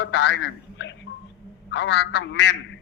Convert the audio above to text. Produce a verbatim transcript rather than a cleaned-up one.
ตายนั่น เขาว่าต้องแม่น